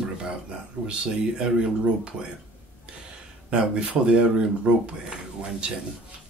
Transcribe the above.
About that was the aerial ropeway. Now, before the aerial ropeway went in,